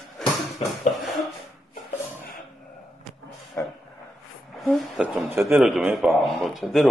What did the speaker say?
좀 제대로 좀 해봐. 뭐 제대로.